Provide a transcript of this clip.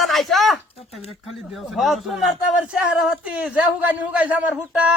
আইসা। একটা বিরাট খালি দেও। হ, তোমার তো আবার চেহারা হতি যে হুগাইনি হুগাইছে আমার হুটা।